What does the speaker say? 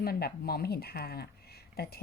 มันแบบมองไม่เห็นทางอะแต่